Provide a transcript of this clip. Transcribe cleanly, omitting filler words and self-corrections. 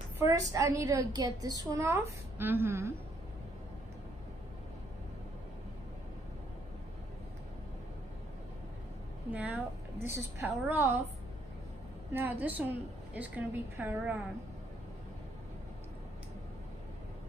First, I need to get this one off. Now, this is power off. Now, this one is going to be power on.